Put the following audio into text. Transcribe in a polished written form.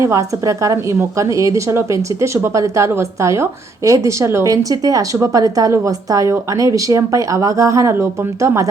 వాస్తు ప్రకారం ఈ మొక్కను ఏ దిశలో పెంచితే శుభ ఫలితాలు వస్తాయో, ఏ దిశలో పెంచితే అశుభ ఫలితాలు వస్తాయో అనే విషయంపై అవగాహన లోపంతో.